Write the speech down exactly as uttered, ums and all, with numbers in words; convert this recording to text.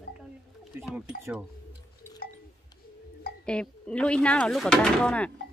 Tôi chỉ một picture. Để lúc ít nào là lúc có tan con à.